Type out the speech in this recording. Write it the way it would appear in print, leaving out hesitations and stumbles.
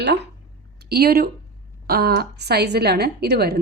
ഈ ഒരു സൈസിലാണ് ഇത് വരുന്നത്.